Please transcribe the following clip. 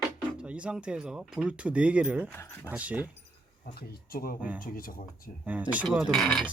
자, 이 상태에서 볼트 4개를 다시 아까 이쪽하고 이쪽이 저거였지. 네, 취부하도록 하겠습니다.